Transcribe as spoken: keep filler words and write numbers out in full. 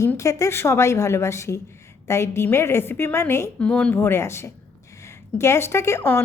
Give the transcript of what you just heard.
ডিম খেতে সবাই ভালোবাসি, তাই ডিমের রেসিপি মানেই মন ভরে আসে। গ্যাসটাকে অন।